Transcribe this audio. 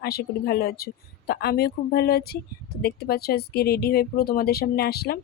আশা করি ভালো আছো। তো আমিও খুব ভালো আছি। তো দেখতে পাচ্ছ আজকে রেডি হয়ে পুরো তোমাদের সামনে আসলাম।